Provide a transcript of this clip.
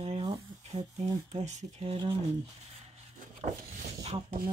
Out, cut them, fussy cut them, and pop them.